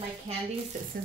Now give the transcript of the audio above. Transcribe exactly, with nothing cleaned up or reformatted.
My candies, since